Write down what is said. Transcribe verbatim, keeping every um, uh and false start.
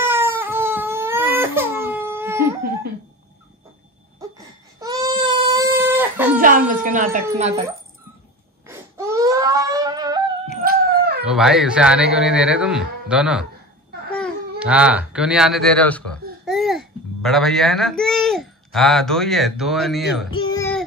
जानबूझ के नाटक नाटक। ओ भाई उसे आने क्यों नहीं दे रहे तुम दोनों? हाँ क्यों नहीं आने दे रहे उसको? बड़ा भैया है ना? हाँ दो ही है, दो नहीं है।